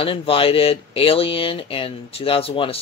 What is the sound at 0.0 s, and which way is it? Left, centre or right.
Speech, left.